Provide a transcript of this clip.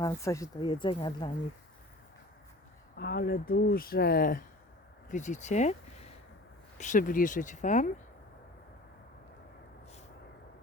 Mam coś do jedzenia dla nich. Ale duże. Widzicie? Przybliżyć Wam.